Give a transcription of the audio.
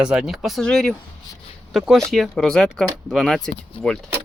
Для задніх пасажирів також є розетка 12 вольт.